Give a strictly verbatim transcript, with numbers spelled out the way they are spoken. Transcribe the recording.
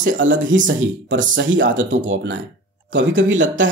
से अलग ही सही पर सही आदतों को अपनाएं। कभी कभी लगता है।